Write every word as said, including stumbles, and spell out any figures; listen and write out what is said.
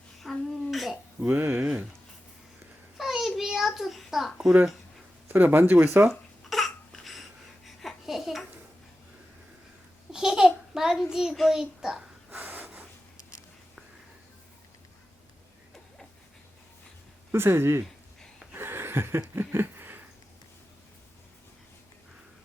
안 돼. 왜? 서이 비워줬다. 그래. 설이야 만지고 있어? 만지고 있다. 웃어야지.